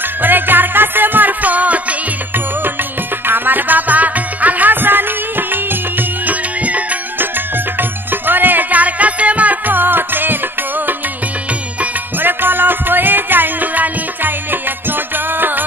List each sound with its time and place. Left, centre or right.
0.2 s music: right
3.3 s music: right
8.1 s music: right
12.2 s music: right